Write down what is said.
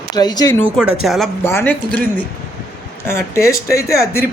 Try చేయి నువ్వు కూడా, చాలా బాగానే కుదిరింది. టేస్ట్ అయితే అదిరి.